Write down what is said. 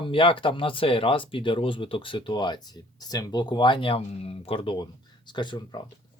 Як там на цей раз піде розвиток ситуації з цим блокуванням кордону? Скажіть вам правду.